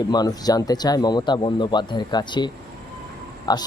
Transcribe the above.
মানুষ জানতে চায় মমতা বন্দ্যোপাধ্যায়ের কাছে।